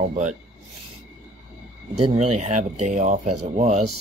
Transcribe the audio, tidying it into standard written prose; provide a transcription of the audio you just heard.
But didn't really have a day off as it was.